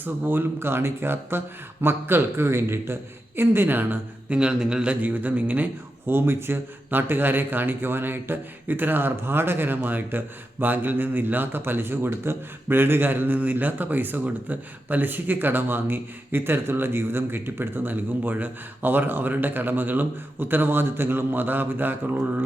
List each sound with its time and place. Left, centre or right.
0.0 s a man's voice: right
4.4 s speech: centre
6.1 s speech: right